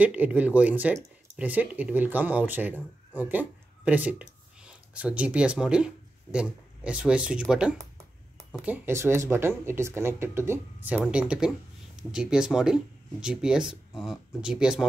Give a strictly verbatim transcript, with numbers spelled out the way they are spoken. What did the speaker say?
It, it will go inside. Press it, it will come outside. Okay, press it. So G P S module, then S O S switch button. Okay, S O S button, it is connected to the seventeenth pin. G P S module, G P S, G P S module.